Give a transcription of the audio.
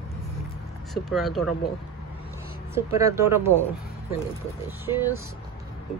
Super adorable. Super adorable. Let me put the shoes.